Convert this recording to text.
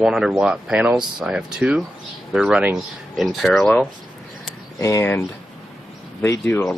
100 watt panels. I have two. They're running in parallel, and they do a